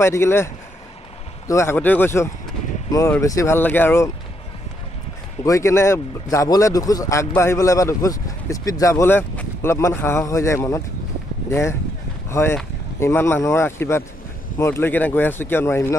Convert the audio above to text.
পাই থাকিলে তো আগতেও কৈছোঁ, মোৰ বেছি ভাল লাগে। আৰু গৈ কেনে যাবলৈ দুখোজ আগবাঢ়িবলৈ বা দুখোজ স্পীড যাবলৈ অলপমান সাহস হৈ যায় মনত যে হয়, ইমান মানুহৰ আশীৰ্বাদ মূৰত লৈ কেনে গৈ আছোঁ, কিয় নোৱাৰিম ন।